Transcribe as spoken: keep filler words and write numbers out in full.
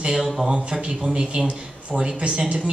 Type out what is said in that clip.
Available for people making forty percent of